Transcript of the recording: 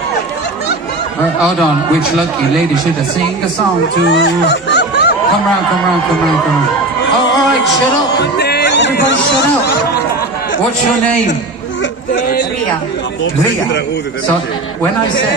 Hold on, which lucky lady should I sing a song to? Come round, come round, come round, come round. Oh, all right, shut up. Everybody shut up. What's your name? Ria. Ria. So when I said